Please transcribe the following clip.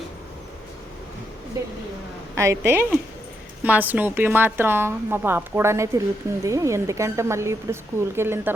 అయితే మా స్నూపీ మాత్రం మా పాప కూడానే తిరుగుతుంది. ఎందుకంటే మళ్ళీ ఇప్పుడు స్కూల్కి వెళ్ళిన తర్వాత.